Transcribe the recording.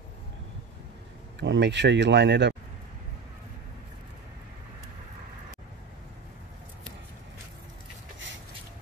You want to make sure you line it up.